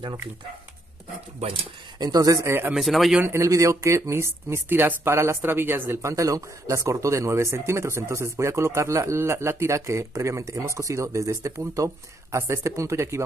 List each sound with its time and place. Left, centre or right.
2.0 s speech: right
2.4 s speech: right
2.7 s speech: centre
3.3 s speech: right